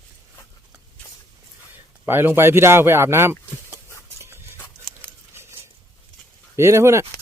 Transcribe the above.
ไป ลงไปพี่ดาว ไปอาบน้ำ ปีนนะพุ่นน่ะ